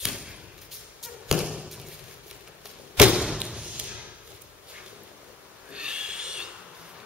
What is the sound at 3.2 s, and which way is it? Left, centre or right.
Thump, centre.